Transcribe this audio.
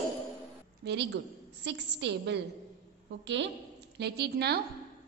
Very good. 6 table. Okay. Let it now.